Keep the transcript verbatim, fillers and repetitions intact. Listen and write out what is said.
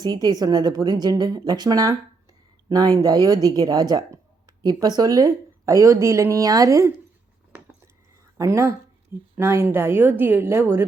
சீதை சொன்னதை புரிஞ்சுண்டு, லக்ஷ்மணா, நான் இந்த அயோத்திக்கு ராஜா. இப்போ சொல்லு, அயோத்தியில் நீ யாரு? அண்ணா, நான் இந்த அயோத்தியில் ஒரு.